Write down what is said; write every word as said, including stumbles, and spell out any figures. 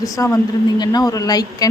புதுசாக வந்திருந்தீங்கன்னா ஒரு லைக்.